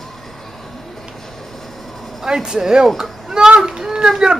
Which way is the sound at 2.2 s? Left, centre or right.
Centre.